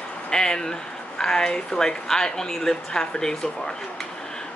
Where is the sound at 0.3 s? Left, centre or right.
Centre.